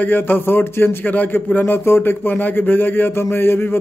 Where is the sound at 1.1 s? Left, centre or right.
Left.